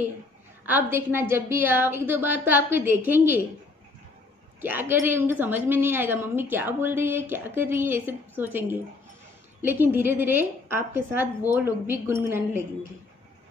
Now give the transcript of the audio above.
आप देखना, जब भी आप एक दो बार तो आपको देखेंगे क्या कर रही है, उनको समझ में नहीं आएगा मम्मी क्या बोल रही है, क्या कर रही है, ऐसे सोचेंगे। लेकिन धीरे धीरे आपके साथ वो लोग भी गुनगुनाने लगेंगे।